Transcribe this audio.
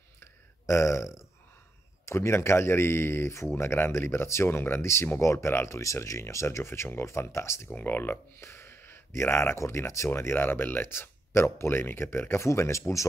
Quel Milan-Cagliari fu una grande liberazione, un grandissimo gol peraltro di Serginho. Sergio fece un gol fantastico, un gol di rara coordinazione, di rara bellezza. Però polemiche per Cafu, venne espulso.